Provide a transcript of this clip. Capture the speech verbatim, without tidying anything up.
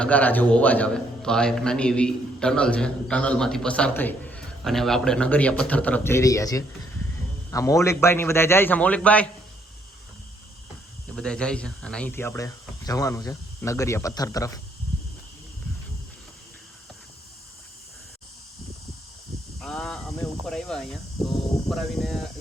નગારા જેવો અવાજ આવે. તો આ એક નાની એવી ટનલ છે, ટનલમાંથી પસાર થઈ અને હવે આપણે નગરિયા પથ્થર તરફ જઈ રહ્યા છીએ. આ મૌલિકભાઈ ની બધા જાય છે, મૌલિકભાઈ એ બધા જાય છે અને અહીંથી આપણે જવાનું છે નગરિયા પથ્થર તરફ. આ અમે ઉપર આવ્યા અહીંયા, તો ઉપર આવીને.